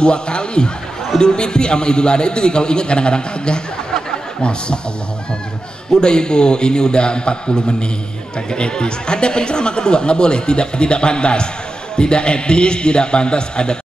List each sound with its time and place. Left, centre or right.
0.0 s a man's voice: left
5.9 s a man's voice: left